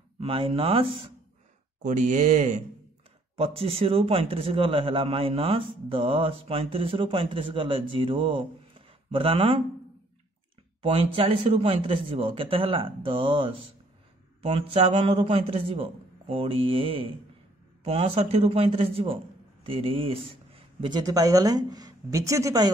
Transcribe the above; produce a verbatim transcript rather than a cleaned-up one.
Minus କୋଡ଼ିଏ। ପଚିଶରୁ ପଇଁତିରିଶ ଗଲେ ହେଲା ମାଇନସ୍ ଦଶ। ପଇଁତିରିଶରୁ ପଇଁତିରିଶ ଗଲେ ଜିରୋ। ବର୍ତ୍ତମାନ ପଇଁଚାଳିଶରୁ ପଇଁତିରିଶ ଯିବ, କେତେ ହେଲା? ଦଶ। ପଞ୍ଚାବନରୁ ପଇଁତିରିଶ ଯିବ କୋଡ଼ିଏ। ପଞ୍ଚଷଠିରୁ ପଇଁତିରିଶ ଯିବ ତିରିଶ। ବିଚ୍ୟୁତି ପାଇଗଲେ। ବିଚ୍ୟୁତି ପାଇ।